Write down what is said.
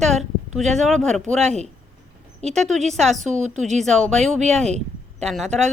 तर तुझ्याजवळ भरपूर आहे. इथं तुझी सासू, तुझी जाऊबाई उभी आहे, त्यांना तर.